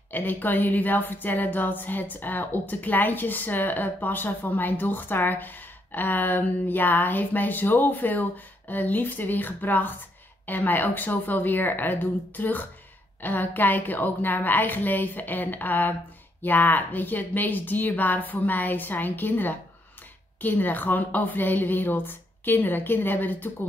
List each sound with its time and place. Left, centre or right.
0.1 s a woman's voice: left